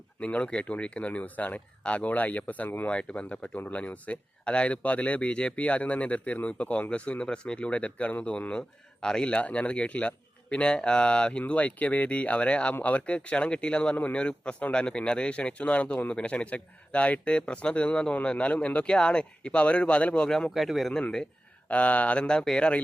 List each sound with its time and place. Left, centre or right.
0.2 s speech: left
2.9 s speech: left
20.2 s a man's voice: centre
20.5 s a man's voice: centre
21.7 s speech: left